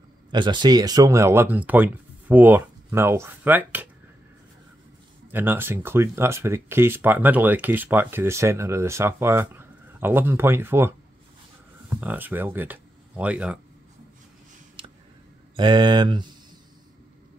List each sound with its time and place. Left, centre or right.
0.3 s speech: centre
5.3 s speech: centre
14.8 s clicking: right
15.5 s speech: centre